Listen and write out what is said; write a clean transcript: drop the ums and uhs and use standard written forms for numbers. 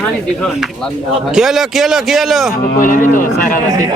কি হলো, কি হলো, কি হলো?